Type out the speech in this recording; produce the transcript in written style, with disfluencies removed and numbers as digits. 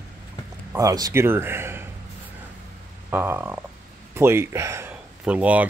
Skidder plate for logs.